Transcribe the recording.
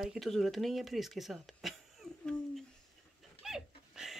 की तो ज़रूरत नहीं है फिर इसके साथ।